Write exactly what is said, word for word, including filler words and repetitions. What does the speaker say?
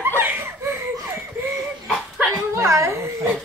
What?